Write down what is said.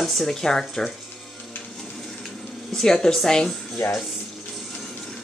To the character. You see what they're saying? Yes.